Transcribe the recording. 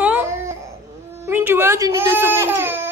민지 왜 주는데서 민지.